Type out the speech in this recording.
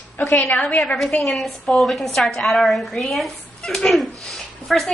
Okay, now that we have everything in this bowl, we can start to add our ingredients. First thing